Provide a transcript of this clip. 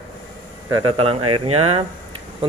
Udah ada talang airnya.